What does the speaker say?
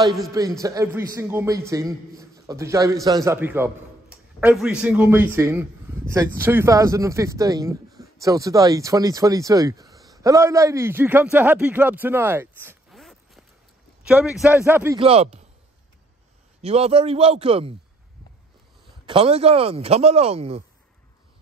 Dave has been to every single meeting of the Jaywick Sands Happy Club. Every single meeting since 2015 till today, 2022. Hello, ladies. You come to Happy Club tonight. Jaywick Sands Happy Club. You are very welcome. Come along, come along.